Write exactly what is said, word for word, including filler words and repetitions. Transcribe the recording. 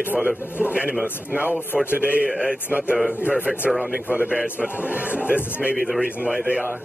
For the animals. Now for today, it's not the perfect surrounding for the bears, but this is maybe the reason why they are.